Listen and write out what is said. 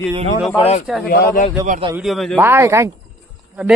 9:22 થયા છે, બરાબર. જબરદસ્ત વિડીયો મેં. ભાઈ, કાંઈક.